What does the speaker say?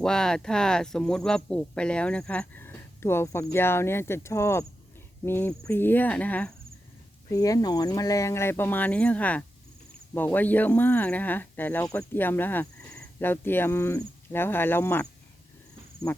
ว่าถ้าสมมุติว่าปลูกไปแล้วนะคะ ถั่วฝักยาวเนี่ยจะชอบ มีเพลี้ยนะคะ เพลี้ยหนอนแมลงอะไรประมาณนี้ค่ะ บอกว่าเยอะมากนะคะ แต่เราก็เตรียมแล้วค่ะ เราเตรียมแล้วค่ะ เราหมัก